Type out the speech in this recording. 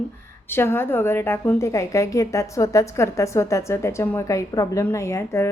शहद वगैरे टाकून ते काही काय घेतात, स्वतःच करतात स्वतःचं, त्याच्यामुळे काही प्रॉब्लेम नाही आहे. तर.